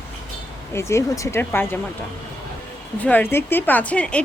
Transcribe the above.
এই যে হচ্ছে এটার পায়জামাটা। ভিউয়ার্স দেখতেই পাচ্ছেন।